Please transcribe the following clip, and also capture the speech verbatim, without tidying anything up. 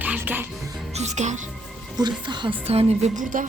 Gel gel. Rüzgar. Burası hastane ve burada